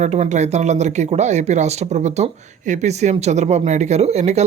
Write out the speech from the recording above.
ఉన్నటువంటి రైతన్నులందరికీ కూడా ఏపీ రాష్ట్ర ప్రభుత్వం, ఏపీ సీఎం చంద్రబాబు నాయుడు గారు ఎన్నికల